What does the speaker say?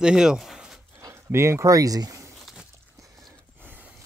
The hill, being crazy.